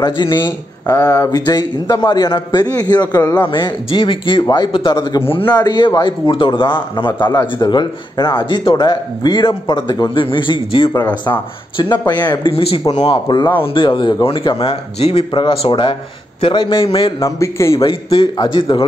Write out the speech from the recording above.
ரஜினி, விஜய் இந்த மாதிரியான பெரிய ஹீரோக்கள் எல்லாமே ஜிவிக்கு வாய்ப்பு தரதுக்கு முன்னாடியே வாய்ப்பு கொடுத்தவர் தான் நம்ம தல அஜித் அவர்கள். ஏன்னா அஜித்தோட கிரீடம் படத்துக்கு வந்து மியூசிக் ஜிவி பிரகாஷ் தான். சின்ன பையன் எப்படி மியூசிக் பண்ணுவான் அப்படிலாம் வந்து அது கவனிக்காமல் ஜிவி பிரகாஷோட திறமை மேல் நம்பிக்கை வைத்து அஜித் அவர்கள்.